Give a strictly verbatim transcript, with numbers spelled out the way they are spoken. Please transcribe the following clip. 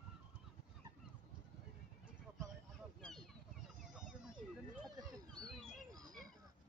بكره طالعين على.